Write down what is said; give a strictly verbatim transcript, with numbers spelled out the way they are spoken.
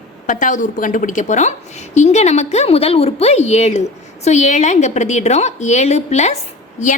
பத்தாவது உறுப்பு கண்டுபிடிக்க போகிறோம். இங்கே நமக்கு முதல் உறுப்பு ஏழு. ஸோ ஏழை இங்கே பிரதிடுறோம். ஏழு ப்ளஸ்.